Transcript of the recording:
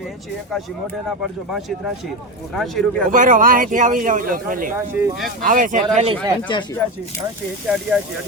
80, 81, મોઢે ના પડજો, 82, 83, 83 રૂપિયા. ઉભા રહો, વાહેથી આવી જાવ છો. થેલી 83. આવે છે, થેલી છે. 85, 86, 86, 88.